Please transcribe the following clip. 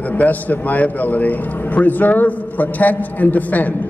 The best of my ability. Preserve, protect, and defend.